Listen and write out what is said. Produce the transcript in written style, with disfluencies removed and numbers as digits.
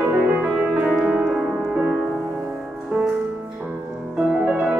(no speech)